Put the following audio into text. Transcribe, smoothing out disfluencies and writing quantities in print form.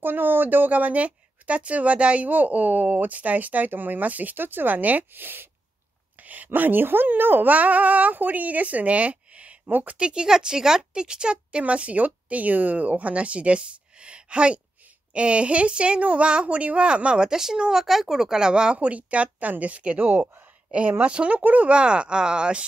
この動画はね、2つ話題をお伝えしたいと思います。一つはね、まあ日本のワーホリですね。目的が違ってきちゃってますよっていうお話です。はい。平成のワーホリは、まあ私の若い頃からワーホリってあったんですけど、まあその頃は、